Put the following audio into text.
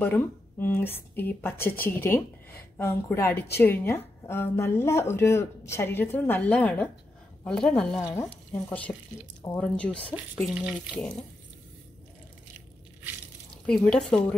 ഈ പച്ചച്ചീരയും കൂടെ അടിച്ചു കഴിഞ്ഞാൽ നല്ല ഒരു ശരീരത്തിന് നല്ലതാണ്, വളരെ നല്ലതാണ്. ഞാൻ കുറച്ച് ഓറഞ്ച് ജ്യൂസ് പിഴിഞ്ഞൊഴിക്കുകയാണ്. അപ്പോൾ ഇവിടെ.